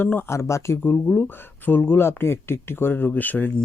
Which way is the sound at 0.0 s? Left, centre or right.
Left.